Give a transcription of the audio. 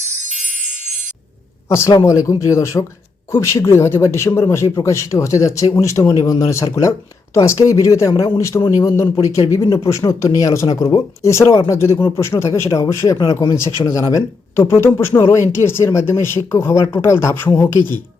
আসসালামু আলাইকুম প্রিয় দর্শক, খুব শীঘ্রই হয়তো বা ডিসেম্বর মাসেই প্রকাশিত হতে যাচ্ছে 19তম নিবন্ধনের সার্কুলার। তো আজকের এই ভিডিওতে আমরা 19তম নিবন্ধন পরীক্ষার বিভিন্ন প্রশ্ন উত্তর নিয়ে আলোচনা করব। এছাড়াও আপনার যদি কোনো প্রশ্ন থাকে, সেটা অবশ্যই আপনারা কমেন্ট সেকশনে জানাবেন। তো প্রথম প্রশ্ন হলো, এনটিআরসিএ এর মাধ্যমে শিক্ষক হওয়ার টোটাল ধাপসমূহ কী কী?